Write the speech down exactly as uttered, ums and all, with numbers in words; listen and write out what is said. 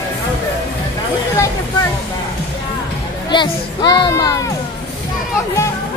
This is like the first. Yes. Oh my god. Oh yes.